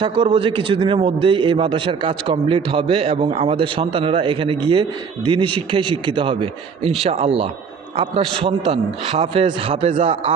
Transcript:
আশা করবো যে কিছুদিনের মধ্যেই এই মাদ্রাসার কাজ কমপ্লিট হবে এবং আমাদের সন্তানেরা এখানে গিয়ে দ্বীনি শিক্ষায় শিক্ষিত হবে ইনশাআল্লাহ। আপনার সন্তান হাফেজ, হাফেজা।